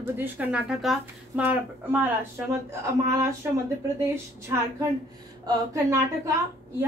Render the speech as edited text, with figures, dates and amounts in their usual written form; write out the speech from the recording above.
Pradesh, Karnataka, Maharashtra, Madhya Pradesh, Jharkhand, Karnataka.